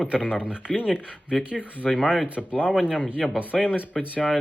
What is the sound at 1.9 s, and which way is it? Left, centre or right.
Speech, centre.